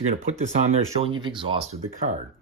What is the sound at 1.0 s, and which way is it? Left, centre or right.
Speech, centre.